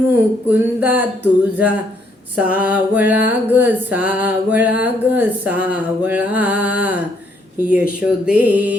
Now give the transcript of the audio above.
मुकुंदा तुझा सावळा ग सावळा ग सावळा, यशोदे.